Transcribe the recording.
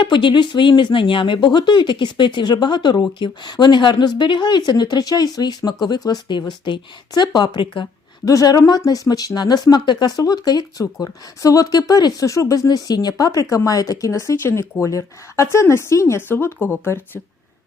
Поділюсь своїми знаннями, бо готую такі спеції вже багато років. Вони гарно зберігаються, не втрачають своїх смакових властивостей. Це паприка. Дуже ароматна і смачна, на смак така солодка, як цукор. Солодкий перець сушу без насіння, паприка має такий насичений колір. А це насіння солодкого перцю.